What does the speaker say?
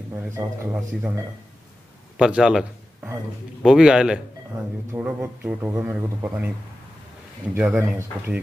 मेरे साथ खलासी था मेरा। परिचालक? हाँ जी। वो भी घायल है? हाँ जी, थोड़ा बहुत चोट होगा, मेरे को तो पता नहीं, ज़्यादा नहीं है उसको, ठीक।